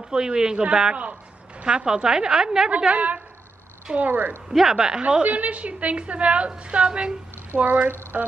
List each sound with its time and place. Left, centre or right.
0.1 s a woman's voice: centre
2.9 s a woman's voice: right
4.5 s a woman's voice: centre
5.0 s a woman's voice: right
7.6 s speech: right